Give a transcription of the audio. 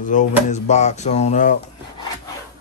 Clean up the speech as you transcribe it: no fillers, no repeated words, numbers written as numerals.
Let's open this box on up.